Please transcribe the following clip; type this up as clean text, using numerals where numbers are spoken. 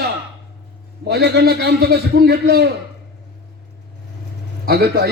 माझ्याकडनं काम सगळं शिकून घेतलं. अगं ताई.